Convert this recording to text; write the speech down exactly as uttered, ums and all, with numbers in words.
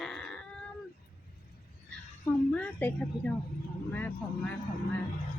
หอมมากเลยค่ะพี่น้องหอมมากหอมมากหอมมาก